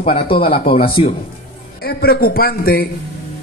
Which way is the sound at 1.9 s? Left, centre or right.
Left.